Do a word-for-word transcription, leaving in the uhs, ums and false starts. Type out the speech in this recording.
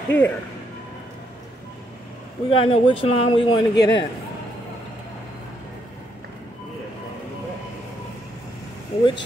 Here. We gotta know which line we want to get in. Which